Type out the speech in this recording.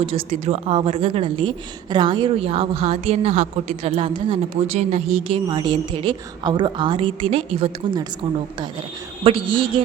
ಪೂಜಿಸ್ತಿದ್ರು. ಆ ವರ್ಗಗಳಲ್ಲಿ ರಾಯರು ಯಾವ ಹಾದಿಯನ್ನು ಹಾಕ್ಕೊಟ್ಟಿದ್ರಲ್ಲ, ಅಂದರೆ ನನ್ನ ಪೂಜೆಯನ್ನು ಹೀಗೆ ಮಾಡಿ ಅಂಥೇಳಿ ಅವರು ಆ ರೀತಿಯೇ ಇವತ್ತಿಗೂ ನಡ್ಸ್ಕೊಂಡು ಹೋಗ್ತಾ ಇದ್ದಾರೆ. ಬಟ್ ಈಗ.